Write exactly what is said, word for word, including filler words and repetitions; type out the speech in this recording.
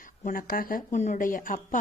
உனக்காக உன்னுடைய அப்பா.